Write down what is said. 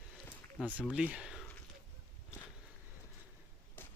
На землі.